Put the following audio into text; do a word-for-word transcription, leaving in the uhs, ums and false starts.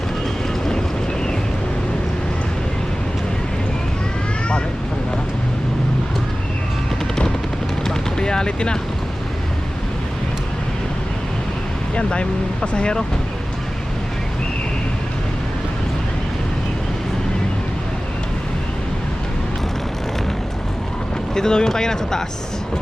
Pare, Back to reality na. Yan, daming pasahero. Dito daw yung kainan sa taas.